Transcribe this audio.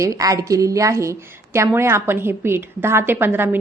Add केलेली आहे, त्यामुळे आपण हे पीठ 10 ते 15 मिनिट.